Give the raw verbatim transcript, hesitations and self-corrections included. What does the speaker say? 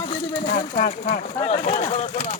থাক থাক থাক।